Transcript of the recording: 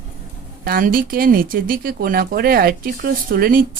ডান দিকে নিচের দিকে কোনা করে আরেকটি ক্রস তুলে নিচ্ছি।